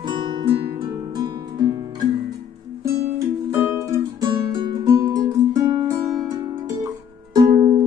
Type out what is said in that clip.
(no speech)